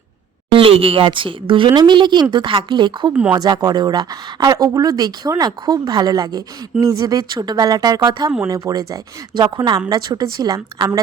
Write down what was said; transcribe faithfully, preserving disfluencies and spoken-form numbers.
লেগে গেছে। দুজনে মিলে কিন্তু থাকলে খুব মজা করে ওরা, আর ওগুলো দেখেও না খুব ভালো লাগে। নিজেদের ছোটোবেলাটার কথা মনে পড়ে যায়, যখন আমরা ছোট ছিলাম আমরা।